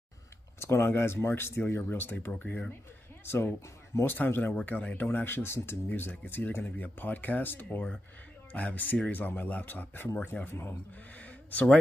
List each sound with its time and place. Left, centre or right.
0.6 s speech: left
3.3 s speech: left
10.5 s speech: left
11.1 s a sound: left